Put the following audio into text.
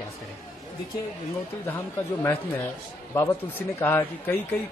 देखिए, गंगोत्री धाम का जो महत्व है, बाबा तुलसी ने कहा है कि कई कई